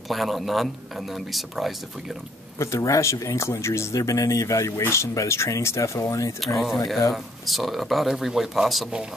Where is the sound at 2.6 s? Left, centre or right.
Left.